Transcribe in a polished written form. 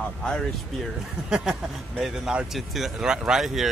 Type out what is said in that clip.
Irish beer made in Argentina, right here.